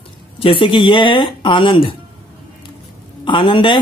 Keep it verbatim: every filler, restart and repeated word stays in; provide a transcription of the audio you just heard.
जैसे कि यह है आनंद, आनंद है।